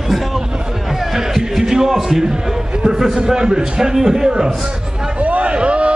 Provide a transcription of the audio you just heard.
Could you ask him, Professor Bainbridge, can you hear us?